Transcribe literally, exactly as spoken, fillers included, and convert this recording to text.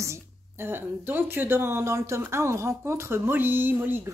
Euh, donc dans, dans le tome un, on rencontre Molly, Molly.